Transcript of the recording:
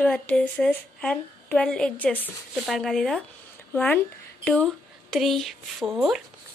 Vertices and 12 edges. இது பாருங்கள், அதே தான் 1 2 3 4.